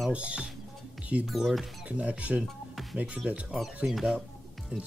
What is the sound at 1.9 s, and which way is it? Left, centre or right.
Speech, right.